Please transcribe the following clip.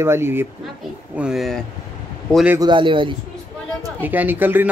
वाली, ये पोले कुदाले वाली, ये क्या निकल रही ना।